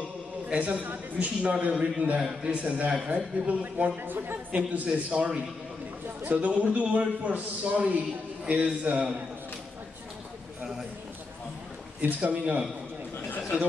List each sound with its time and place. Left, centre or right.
0.5 s a man's voice: right
2.5 s a man's voice: right
4.5 s a man's voice: right
12.0 s a man's voice: right